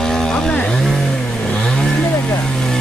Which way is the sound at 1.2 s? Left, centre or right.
Centre.